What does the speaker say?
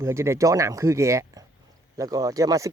เพื่อจะได้เจาะน้ำคือแก แล้วก็จะมาศึก